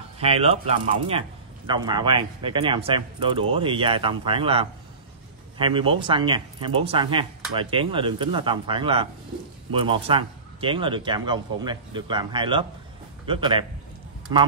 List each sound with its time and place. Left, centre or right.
0.2 s speech: centre